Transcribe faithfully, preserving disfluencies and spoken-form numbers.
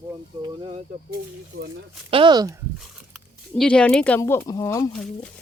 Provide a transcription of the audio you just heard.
บวมโตนะจะปลูกอยู่สวนนะ เออ อยู่แถวนี้ก็บวบหอม.